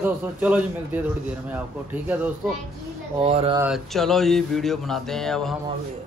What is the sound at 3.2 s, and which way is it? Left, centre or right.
Speech, centre.